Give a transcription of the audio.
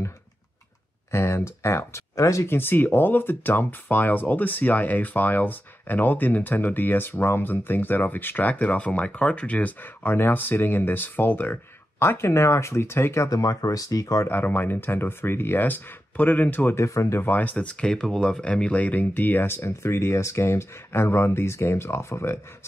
And out. And as you can see, all of the dumped files, all the CIA files, and all the Nintendo DS ROMs and things that I've extracted off of my cartridges are now sitting in this folder. I can now actually take out the micro SD card out of my Nintendo 3DS, put it into a different device that's capable of emulating DS and 3DS games, and run these games off of it.